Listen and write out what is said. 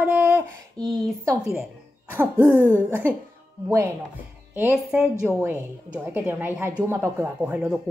Y son Fidel. Bueno, ese Joel que tiene una hija Yuma, pero que va a coger los documentos.